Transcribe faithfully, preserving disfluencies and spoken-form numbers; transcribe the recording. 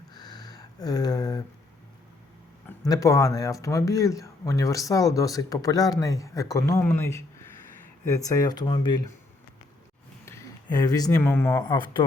Е, Непоганий автомобіль, універсал, досить популярний, економний е, цей автомобіль. Е, Візьмемо авто.